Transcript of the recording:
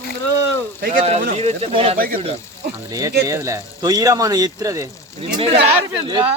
అందులో ఏటి లేదులే, తొయ్యిరా మనం ఎత్తురది.